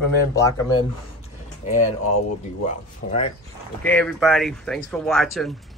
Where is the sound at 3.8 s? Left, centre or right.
Centre.